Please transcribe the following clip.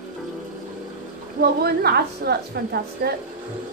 Well, we're in last, so that's fantastic.